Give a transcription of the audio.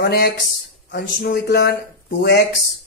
X, અંશનું વિકલન 2x.